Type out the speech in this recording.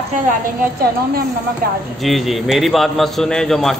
डालेंगे, चनों में हम नमक डाल। जी जी, मेरी बात मत सुने, जो मास्टर।